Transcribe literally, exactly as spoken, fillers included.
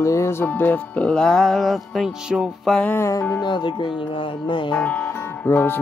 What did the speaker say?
Elizabeth Delilah thinks she'll find another green-eyed man. Rose.